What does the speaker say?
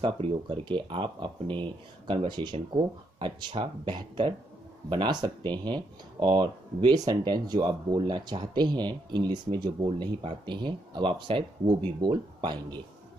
का प्रयोग करके आप अपने कन्वर्सेशन को अच्छा बेहतर बना सकते हैं और वे सेंटेंस जो आप बोलना चाहते हैं इंग्लिश में जो बोल नहीं पाते हैं, अब आप शायद वो भी बोल पाएंगे।